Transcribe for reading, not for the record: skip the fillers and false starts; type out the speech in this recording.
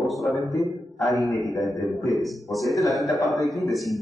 Solamente aritmética entre mujeres. O sea, esta es la quinta parte de quién? De 5.